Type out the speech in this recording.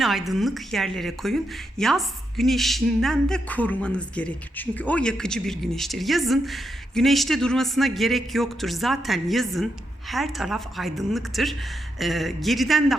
Aydınlık yerlere koyun. Yaz güneşinden de korumanız gerekir. Çünkü o yakıcı bir güneştir. Yazın güneşte durmasına gerek yoktur. Zaten yazın her taraf aydınlıktır. Geriden de